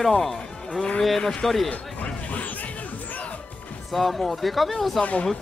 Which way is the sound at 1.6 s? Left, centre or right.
Left.